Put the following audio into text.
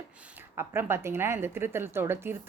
அப்புறம் பார்த்திங்கன்னா இந்த திருத்தலத்தோட தீர்த்த.